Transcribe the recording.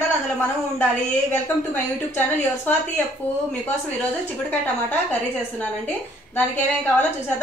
అందులో మనం ఉండాలి. Welcome to my YouTube channel your Swathi Appu. మీకోసం ఈరోజు చిక్కుడుకాయ టమాటా కర్రీ చేస్తున్నానండి. దానికి ఏమేం కావాలో చూసేద్దాం.